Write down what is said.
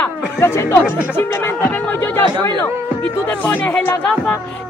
Lo siento, simplemente vengo yo ya sueno. Y tú te pones en la gafa.